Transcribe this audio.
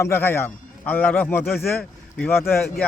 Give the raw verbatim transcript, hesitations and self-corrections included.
আমরা খাইয়াম। আল্লাহ রহমত হয়েছে বিবাতে।